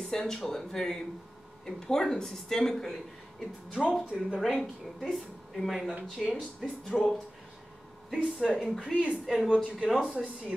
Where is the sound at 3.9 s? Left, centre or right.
Centre.